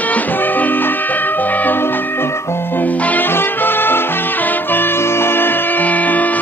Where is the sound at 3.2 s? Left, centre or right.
Left.